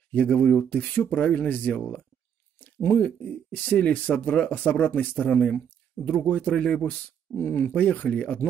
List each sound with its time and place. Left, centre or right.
0.1 s speech: left
2.6 s a sound: left
3.0 s speech: left
7.3 s speech: left